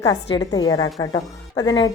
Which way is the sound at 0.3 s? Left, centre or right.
Centre.